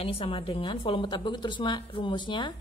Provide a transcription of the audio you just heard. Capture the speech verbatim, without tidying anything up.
Ini sama dengan volume tabung, terus rumusnya.